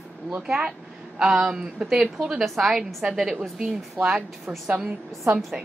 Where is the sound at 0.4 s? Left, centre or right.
Centre.